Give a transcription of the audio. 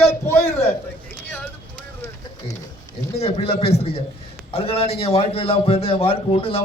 போயிடுறேன். என்னங்க இப்படி எல்லாம் பேசுறீங்க? அதுக்கான நீங்க வாழ்க்கையில எல்லாம் போயிட்டு என் வாழ்க்கை ஒண்ணு இல்லாம.